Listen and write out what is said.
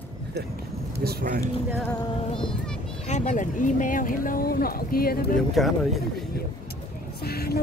It's fine. Hai ba lần email hello nọ kia thôi. Bây giờ cũng chán rồi. Xa.